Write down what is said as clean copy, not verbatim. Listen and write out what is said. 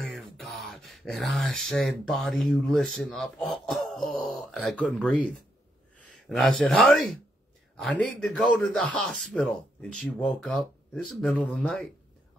Of God. And I said, body, you listen up. Oh, oh, and I couldn't breathe. And I said, honey, I need to go to the hospital. And she woke up. This is the middle of the night.